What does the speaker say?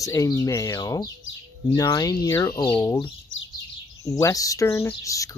A male, 9-year-old Western.